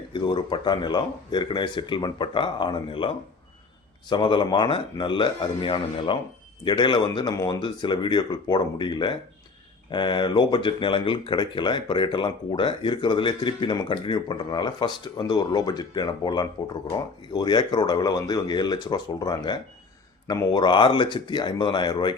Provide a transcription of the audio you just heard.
இது ஒரு பட்டா நிலம், ஏற்கனவே செட்டில்மெண்ட் பட்டா ஆன நிலம், சமதளமான நல்ல அருமையான நிலம். இடையில வந்து நம்ம வந்து சில வீடியோக்கள் போட முடியல, லோ பட்ஜெட் நிலங்கள் கிடைக்கல. இப்போ ரேட்டெல்லாம் கூட இருக்கிறதுலே திருப்பி நம்ம கண்டினியூ பண்ணுறதுனால ஃபஸ்ட் வந்து ஒரு லோ பட்ஜெட் நிலம் போடலான்னு போட்டிருக்கிறோம். ஒரு ஏக்கரோட விலை வந்து இவங்க 7 லட்ச ரூபா சொல்கிறாங்க. நம்ம ஒரு 6,50,000 ரூபாய்க்கு.